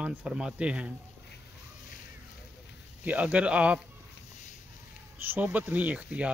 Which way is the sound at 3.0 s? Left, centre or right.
Centre.